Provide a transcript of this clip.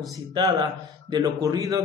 Citada de lo ocurrido.